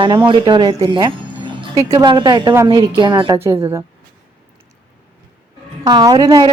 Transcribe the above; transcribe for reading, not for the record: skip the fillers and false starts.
ഓഡിറ്റോറിയത്തിന്റെ തെക്ക് ഭാഗത്തായിട്ട് വന്നിരിക്കുകയാണ് കേട്ടോ ചെയ്തത്. ആ ഒരു നേരം.